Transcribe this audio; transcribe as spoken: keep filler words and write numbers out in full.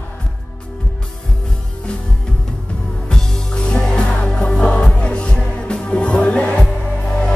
כשהכבוד ישן הוא חולה.